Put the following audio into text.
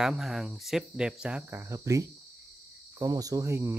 Hàng xếp đẹp, giá cả hợp lý. Có một số hình.